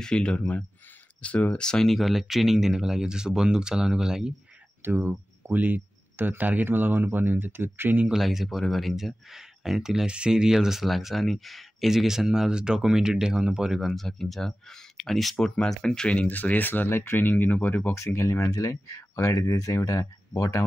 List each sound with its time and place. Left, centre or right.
0.0 s speech: centre
0.4 s speech: left
1.9 s speech: centre
4.8 s speech: right
8.1 s speech: centre
10.0 s speech: centre
13.9 s speech: centre
15.5 s speech: centre
16.2 s speech: left
17.9 s speech: left